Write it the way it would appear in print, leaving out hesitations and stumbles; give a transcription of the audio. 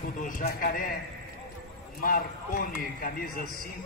Do Jacaré, Marconi, camisa 5.